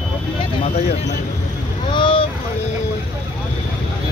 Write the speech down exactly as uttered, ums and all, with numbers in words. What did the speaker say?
माता जी हटना।